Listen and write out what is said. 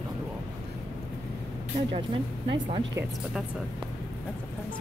On the wall. No judgment. Nice lunch kits, but that's a price.